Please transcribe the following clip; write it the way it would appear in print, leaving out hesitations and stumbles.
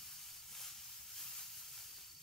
(no speech)